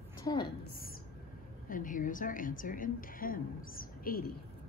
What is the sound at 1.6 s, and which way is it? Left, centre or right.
A woman's voice, left.